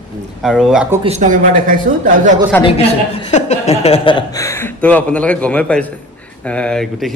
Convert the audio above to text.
আৰু আকৌ কৃষ্ণক এবাৰ দেখাইছোঁ, তাৰপিছত আকৌ চানীক দিছোঁ। তো আপোনালোকে গমেই পাইছে গোটেইখিনি।